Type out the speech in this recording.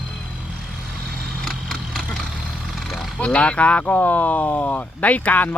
ราคาก็ได้การ